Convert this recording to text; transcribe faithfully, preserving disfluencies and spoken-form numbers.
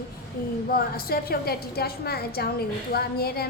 ဒီပေါ့အစွဲဖြုတ်တဲ့ detachment အကြောင်းတွေကိုသူကအမြဲတမ်း။